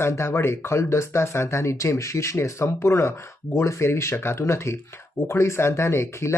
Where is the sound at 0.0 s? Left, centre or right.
Left.